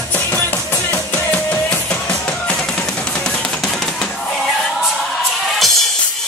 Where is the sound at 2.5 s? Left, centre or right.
Centre.